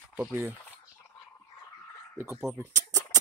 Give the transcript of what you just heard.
Puppy. Little puppy.